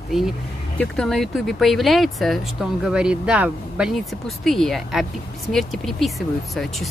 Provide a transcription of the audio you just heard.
И те, кто на Ютубе появляется, что он говорит, да, больницы пустые, а смерти приписываются.